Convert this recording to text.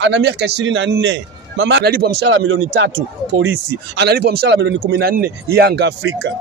Ana miaka 24. Mama analipwa mshahara milioni 3 polisi, analipwa mshahara milioni 14 Yanga Afrika.